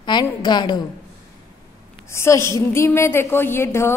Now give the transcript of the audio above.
And गाढ़। सो हिंदी में देखो ये ढ।